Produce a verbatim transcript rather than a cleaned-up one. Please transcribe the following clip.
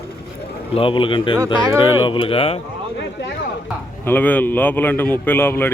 లోపల కంటే ఎంత? ఇరవై లోపలగా, నలభై లోపలంటే ముప్పై లోపల.